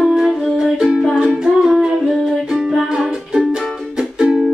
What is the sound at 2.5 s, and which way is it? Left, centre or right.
Music, centre.